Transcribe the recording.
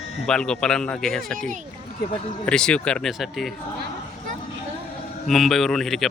बालगोपालांना घ्यायसाठी, रिसीव्ह करण्यासाठी मुंबईवरून हेलिकॉप्टर.